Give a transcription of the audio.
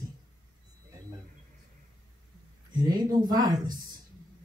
Amen. It ain't no virus.